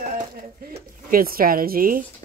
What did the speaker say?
Good strategy.